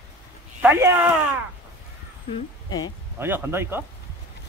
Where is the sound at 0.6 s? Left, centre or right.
Centre.